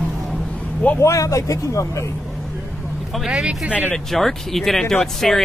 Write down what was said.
Why aren't they picking on me? You probably just made it a joke. You didn't do it seriously.